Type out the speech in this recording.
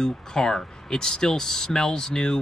Car. It still smells new.